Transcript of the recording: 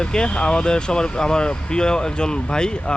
আমাদের সবার আমার প্রিয় একজন ভাই।